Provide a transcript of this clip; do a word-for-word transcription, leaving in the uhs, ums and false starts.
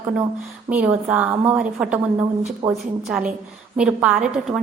మీరు అమ్మవారి ఫోటో ముందు ఉంచి పూజించాలి. మీరు పారేటటువంటి.